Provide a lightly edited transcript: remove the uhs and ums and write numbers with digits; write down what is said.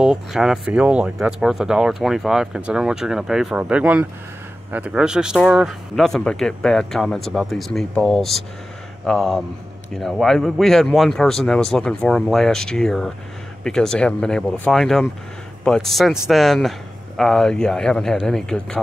Kind of feel like that's worth $1.25 considering what you're going to pay for a big one at the grocery store. Nothing but get bad comments about these meatballs. You know, we had one person that was looking for them last year because they haven't been able to find them. But since then, yeah, I haven't had any good